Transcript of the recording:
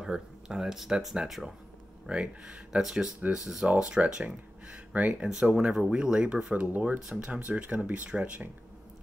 Her. That's natural, right? That's just, this is all stretching, right? And so whenever we labor for the Lord, sometimes there's going to be stretching.